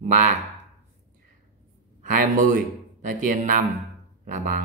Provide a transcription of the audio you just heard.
3. 20 ta chia 5 là bằng.